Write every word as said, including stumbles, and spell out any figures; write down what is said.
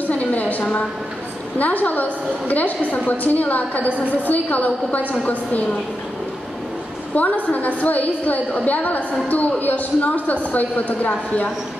Društvenim mrežama. Nažalost, grešku sam počinila kada sam se slikala u kupaćem kostimu. Ponosna na svoj izgled, objavila sam tu još mnoštvo svojih fotografija.